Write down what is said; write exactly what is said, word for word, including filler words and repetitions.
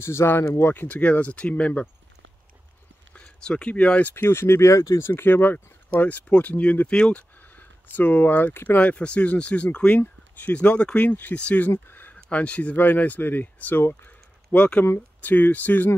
Suzanne and working together as a team member. So keep your eyes peeled, she may be out doing some care work or out supporting you in the field. So uh, keep an eye out for Susan, Susan Queen. She's not the Queen, she's Susan, and she's a very nice lady. So welcome to Susan.